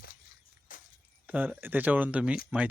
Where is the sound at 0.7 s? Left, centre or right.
Left.